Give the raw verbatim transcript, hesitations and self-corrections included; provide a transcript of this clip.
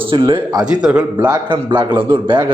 Still Ajith அவர்கள் black and பிளாக்ல வந்து ஒரு பேக்.